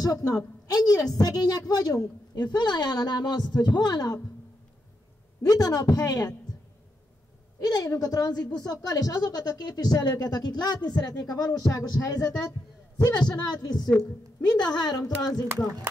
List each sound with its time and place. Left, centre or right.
0.0 s a woman's voice: left
5.5 s speech: left
7.6 s a woman's voice: left